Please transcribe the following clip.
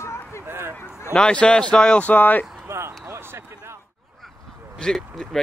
Nice hairstyle, Si. Is it?